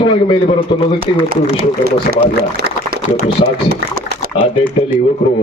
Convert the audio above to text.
ಮೇಲೆ ಬರುತ್ತೆ ಅನ್ನೋದಕ್ಕೆ ಇವತ್ತು ವಿಶ್ವಕರ್ಮ ಸಮಾಜ ಇವತ್ತು ಸಾಕ್ಷಿ. ಆ ನಿಟ್ಟಿನಲ್ಲಿ ಯುವಕರು.